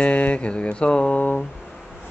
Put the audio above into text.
계속해서.